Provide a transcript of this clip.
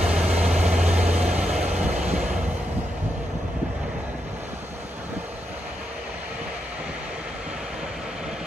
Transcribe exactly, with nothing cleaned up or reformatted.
(no speech)